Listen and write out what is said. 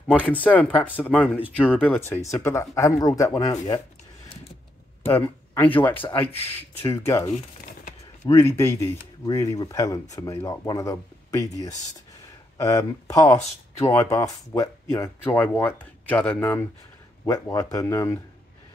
My concern perhaps at the moment is durability. So, but I haven't ruled that one out yet. Angel Wax H2Go, really beady, really repellent for me, like one of the beadiest. Past dry buff, wet, you know, dry wipe, judder none, wet wiper none.